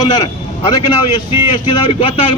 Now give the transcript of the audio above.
ಅದಕ್ಕೆ ನಾವು SC ST ದವ್ರಿಗೆ ಗೊತ್ತಾಗಬೇಕು.